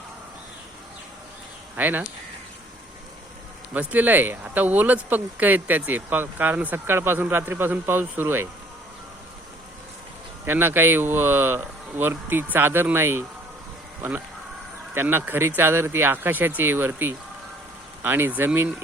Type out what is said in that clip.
आहे ना, बसलेलं आहे. आता ओलच पंख आहेत त्याचे, कारण सकाळपासून रात्रीपासून पाऊस सुरू आहे. त्यांना काही वरती चादर नाही, पण त्यांना खरी चादर ती आकाशाची आहे वरती आणि जमीन.